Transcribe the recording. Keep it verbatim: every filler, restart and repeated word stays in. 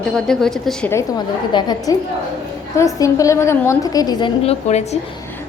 অর্ধেক অর্ধেক হয়েছে, তো সেটাই তোমাদেরকে দেখাচ্ছি। তো সিম্পলের মধ্যে মন থেকে এই ডিজাইনগুলো করেছি।